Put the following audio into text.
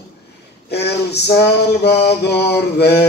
el Salvador de